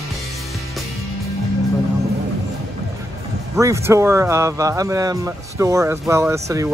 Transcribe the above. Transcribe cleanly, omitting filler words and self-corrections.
Brief tour of M&M store as well as City.